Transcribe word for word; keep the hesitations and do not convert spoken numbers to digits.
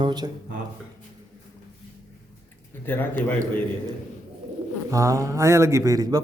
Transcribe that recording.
એવું છે. હા, અત્યારે આખી વાઈ ભરી છે. હા, અહીંયા લગી ભરી છે બાપ.